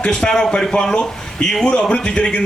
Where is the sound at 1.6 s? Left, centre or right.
Left.